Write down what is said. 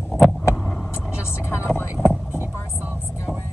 Just to kind of like keep ourselves going.